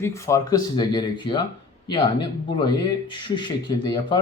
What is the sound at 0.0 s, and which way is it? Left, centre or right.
Speech, centre.